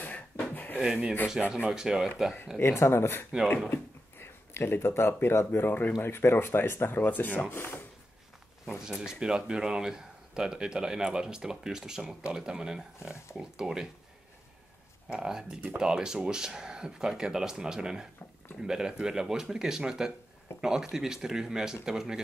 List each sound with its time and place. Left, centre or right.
0.0 s a sound: left
1.5 s speech: centre
2.6 s speech: left
8.6 s speech: centre
15.0 s speech: centre